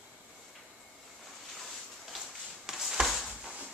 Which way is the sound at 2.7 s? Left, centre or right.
Centre.